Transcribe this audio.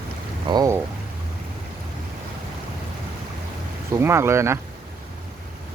โอ้ สูงมากเลยนะ